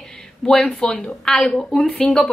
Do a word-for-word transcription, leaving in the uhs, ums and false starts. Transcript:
buen fondo, algo, un cinco por ciento.